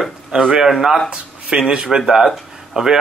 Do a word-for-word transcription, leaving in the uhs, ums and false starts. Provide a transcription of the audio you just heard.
And we are not finished with that. We